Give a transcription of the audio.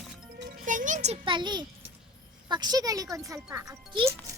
ತೆಂಗಿನ ಚಿಪ್ಪಲ್ಲಿ ಪಕ್ಷಿಗಳಿಗೊಂದು ಸ್ವಲ್ಪ ಅಕ್ಕಿ.